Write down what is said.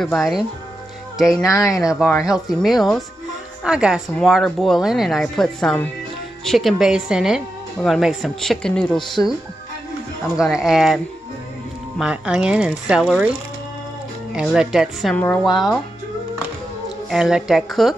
Everybody, day 9 of our healthy meals. I got some water boiling and I put some chicken base in it. We're going to make some chicken noodle soup. I'm going to add my onion and celery and let that simmer a while and let that cook.